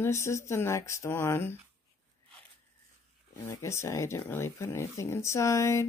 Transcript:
This is the next one. And like I said, I didn't really put anything inside.